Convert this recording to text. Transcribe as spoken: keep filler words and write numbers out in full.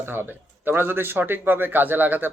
হবে। তোমরা যদি সঠিকভাবে কাজে লাগাতে।